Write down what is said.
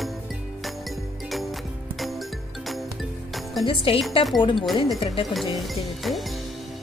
கொஞ்சம் ஸ்ட்ரெயிட்டாக போடும்போது இந்த த்ரெட்டை கொஞ்சம் இழுத்து இழுத்து.